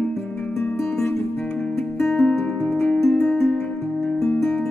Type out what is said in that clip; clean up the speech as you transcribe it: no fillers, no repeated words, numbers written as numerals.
(no speech)